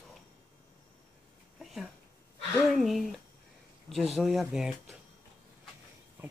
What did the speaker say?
Aí, ó, dormindo, de olho aberto.